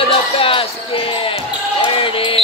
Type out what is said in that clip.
The basket. There it is.